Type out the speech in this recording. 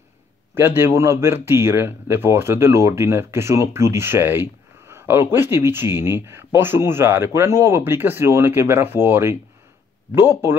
che devono avvertire le forze dell'ordine, che sono più di 6. Allora, questi vicini possono usare quella nuova applicazione che verrà fuori. Dopo.